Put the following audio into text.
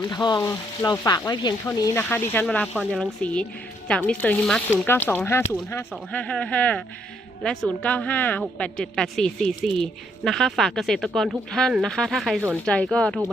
ทองเราฝากไว้เพียงเท่านี้นะคะ ดิฉันวราพรยลังสีจากมิสเตอร์ฮิมัส0925052555 และ 0956878444 นะคะ ฝากเกษตรกรทุกท่านนะคะ ถ้าใครสนใจก็โทร